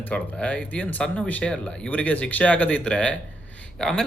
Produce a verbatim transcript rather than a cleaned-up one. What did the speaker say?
ಅಂತ ಹೇಳಿದ್ರೆ ಇದೇನು ಸಣ್ಣ ವಿಷಯ ಅಲ್ಲ. ಇವರಿಗೆ ಶಿಕ್ಷೆ ಆಗದಿದ್ದರೆ ಆಮೇಲೆ.